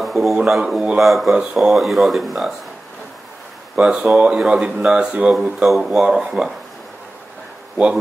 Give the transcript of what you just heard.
Qurunal ula basaira linnas. Basaira linnasi wa hudaw wa rahmah. Wa.